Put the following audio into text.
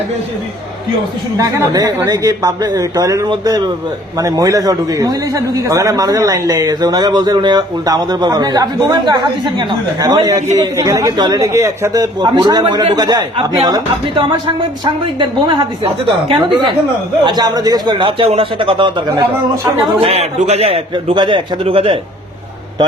কি অবস্থা শুরু? ডাকেন আপনি। অনেকে পাবলিক টয়লেটের মধ্যে মানে মহিলা সহ ঢুকে গেছে। মহিলা সহ ঢুকে গেছে। ওখানে মানুষের লাইন লেগে গেছে, ওনাকে বলছেন উনি উল্টা আমাদের উপর গরম হয়ে গেছে। আপনি বোমের গায়ে হাত দিচ্ছেন কেন? এখন এখানে কি টয়লেটে কি একসাথে পুরুষ আর মহিলা ঢুকা যায়? আপনি বলেন। আপনি তো আমার সাংবাদিকদের বোমে হাত দিচ্ছেন। আচ্ছা, দাঁড়ান। কেন দিচ্ছেন? রাখেন না, দাঁড়ান। আচ্ছা, আমরা জিজ্ঞেস করি না। আচ্ছা, ওনার সাথে কথা বলার দরকার নেই তো। আপনার ওনার সাথে কথা বলুন। হ্যাঁ, ঢুকা যায়, ঢুকা যায়, একসাথে ঢুকা যায়।